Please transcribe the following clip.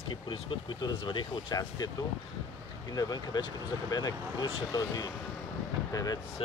Произход, които развалиха участието и навънка беше като захабена круша този певец.